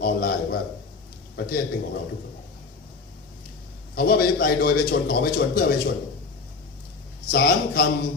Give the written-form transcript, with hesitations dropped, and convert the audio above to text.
ออนไลน์ว่า ประเทศเป็นของเราทุกคน คำว่าประชาธิปไตยโดยประชาชนของประชาชนเพื่อประชาชน สามคำ